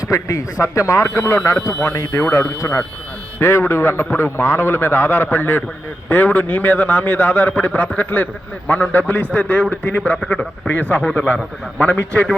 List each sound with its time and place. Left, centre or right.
0.0 s a man's voice: left; by 12.3 s centre